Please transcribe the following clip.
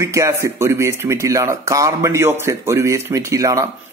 Uric acid ഒരു waste മെറ്റീരിയലാണ്. Carbon dye oxide ഒരു വേസ്റ്റ് മെറ്റീരിയലാണ്.